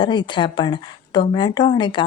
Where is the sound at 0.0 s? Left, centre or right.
Centre.